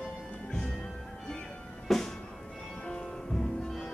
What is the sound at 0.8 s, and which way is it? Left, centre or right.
Music, centre.